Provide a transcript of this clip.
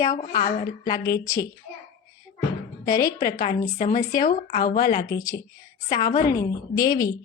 આવવા લાગે છે. દરેક પ્રકારની સમસ્યાઓ આવવા લાગે છે. સાવરણીને દેવી.